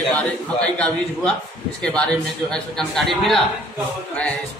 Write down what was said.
बारे मकई का बीज हुआ, इसके बारे में जो है सो जानकारी मिला। मैं इस।